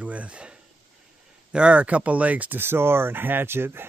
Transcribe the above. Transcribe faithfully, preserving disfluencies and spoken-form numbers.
With. There are a couple lakes, Desor and Hatchet.